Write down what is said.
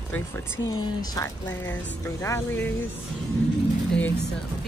3 for 10, shot glass, $3. They accept.